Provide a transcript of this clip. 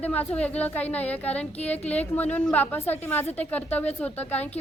माझं वेगळं काही नाही आहे, कारण की एक लेक म्हणून बापासाठी माझं ते कर्तव्यच होतं, कारण की.